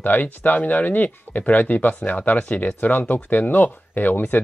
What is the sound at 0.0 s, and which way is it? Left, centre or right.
Speech, left.